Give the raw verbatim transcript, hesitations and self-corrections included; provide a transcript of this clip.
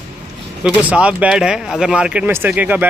बिल्कुल साफ बेड है। अगर मार्केट में इस तरीके का बेड।